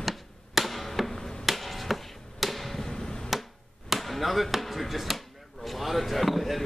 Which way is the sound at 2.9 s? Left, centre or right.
Left.